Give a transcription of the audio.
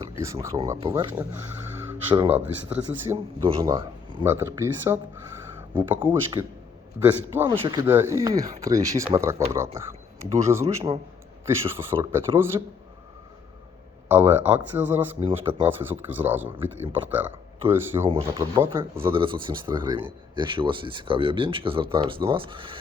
І синхронна поверхня. Ширина 237, довжина 1,50 м. В упаковочці 10 планочок іде і 3,6 метра квадратних. Дуже зручно, 1145 роздріб. Але акція зараз мінус 15% зразу від імпортера. Тобто його можна придбати за 973 гривні. Якщо у вас є цікаві об'ємчики, звертаємося до нас.